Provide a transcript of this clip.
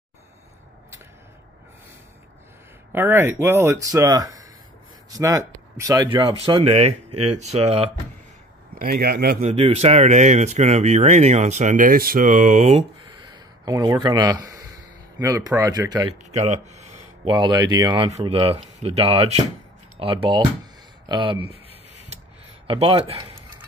All right, well, it's not side job Sunday. It's I ain't got nothing to do Saturday, and it's going to be raining on Sunday, so I want to work on another project I got a wild idea on for the Dodge Oddball. I bought